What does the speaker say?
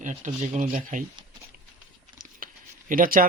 একটা যে কোনো দেখাই। এটা 4।